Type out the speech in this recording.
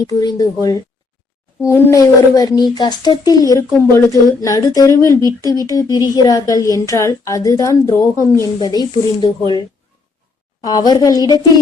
புரிந்து கொள். உன்னை ஒருவர் நீ கஷ்டத்தில் இருக்கும் பொழுது நடுத்தெருவில் விட்டுவிட்டு பிரிகிறார்கள் என்றால் அதுதான் துரோகம் என்பதை புரிந்து கொள். அவர்களிடத்தில்.